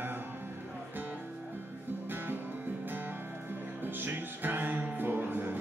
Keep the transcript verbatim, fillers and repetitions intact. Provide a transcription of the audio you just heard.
She's crying for her.